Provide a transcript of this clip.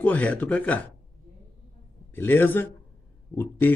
Correto para cá. Beleza? O T.